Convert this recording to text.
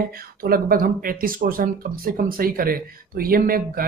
तो लगभग हम 35 क्वेश्चन कम से कम सही करें। तो ये मैं।